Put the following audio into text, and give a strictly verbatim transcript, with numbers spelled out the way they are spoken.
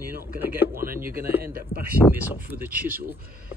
You're not gonna get one, and you're gonna end up bashing this off with a chisel.